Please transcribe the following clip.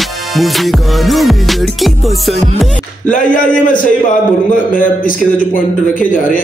मुझे गानों में लड़की पसंद नहीं। ला यार ये मैं सही बात बोलूंगा, मैं इसके अंदर जो पॉइंट रखे जा रहे हैं।